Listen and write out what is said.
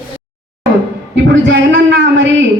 ఇప్పుడు జగనన్న మరి.